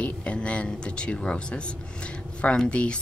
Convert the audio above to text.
And then the two roses from the